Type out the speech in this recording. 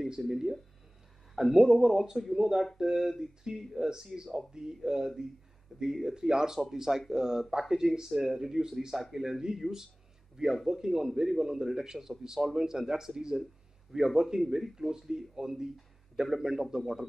In India. And moreover, also you know that the three C's of the three R's of the packagings, reduce, recycle, and reuse. We are working on very well on the reductions of the solvents, and that's the reason we are working very closely on the development of the water.